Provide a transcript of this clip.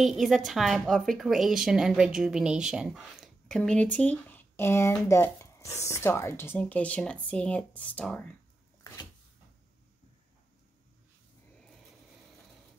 Is a time of recreation and rejuvenation, community, and the star, just in case you're not seeing it, star.